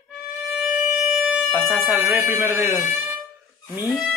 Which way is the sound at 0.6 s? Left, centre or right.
Centre.